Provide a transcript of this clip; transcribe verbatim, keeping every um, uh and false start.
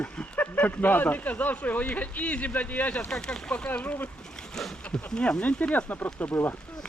Как надо. Я Не казав, що його їхати easy, блядь, і я зараз как, как покажу. Не, мне интересно просто было.